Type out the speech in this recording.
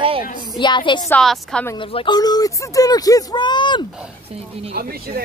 Yeah, they saw us coming. They're like, oh no, it's the dinner kids, run! So you need a picture.